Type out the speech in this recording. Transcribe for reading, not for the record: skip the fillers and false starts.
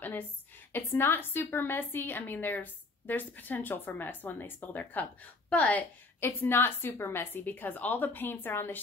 And it's not super messy. I mean, there's potential for mess when they spill their cup, but it's not super messy because all the paints are on the